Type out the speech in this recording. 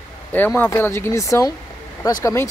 É uma vela de ignição, praticamente.